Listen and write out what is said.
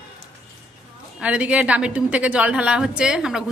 আর এদিকে ডামের টুম থেকে জল ঢালা হচ্ছে, আমরা।